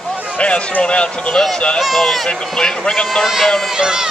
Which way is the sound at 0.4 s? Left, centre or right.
Left.